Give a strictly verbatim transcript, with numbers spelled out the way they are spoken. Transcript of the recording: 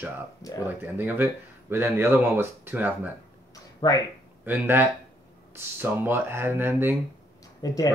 Job Yeah. with like the ending of it. But then the other one was Two and a Half Men. Right. And that somewhat had an ending. It did.